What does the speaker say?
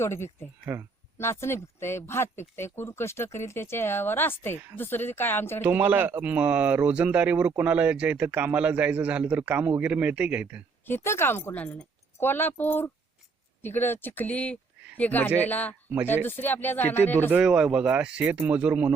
तेवढं पिकतंय. नाचणी पिकतंय, भात पिकतंय. कोण कष्ट करील त्याच्यावर असतंय. दुसरे काय आमच्याकडे तुम्हाला रोजंदारीवर कोणाला ज्या इथं कामाला जायचं झालं तर काम वगैरे मिळतंय का इथं? इथं काम कोणाला नाही. कोल्हापूर तिकडं चिखली हे गाण्याला म्हणजे दुसरी आपल्या किती जाणाऱ्या दुर्दैव आहे बघा, शेतमजूर म्हणून.